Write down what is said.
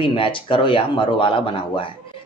Match करो या मरो वाला बना हुआ है।